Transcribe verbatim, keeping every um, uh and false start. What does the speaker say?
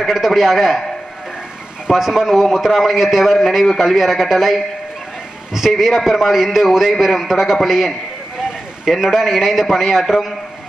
அடுத்தபடியாக பசும்பொன் ஓ முத்துராமலிங்க தேவர் நினைவு கல்வி அறக்கட்டளை ஸ்ரீ வீரப்பெருமாள் இந்து உதவி பெறும் தொடக்கப்பள்ளியின் என்னுடன் இணைந்து பணியாற்றும்.